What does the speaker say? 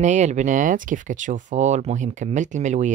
هنايا البنات كيف كتشوفوا، المهم كملت الملويه.